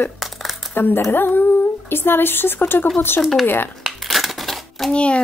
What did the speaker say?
Dam, dam, dam. I znaleźć wszystko, czego potrzebuję. A nie,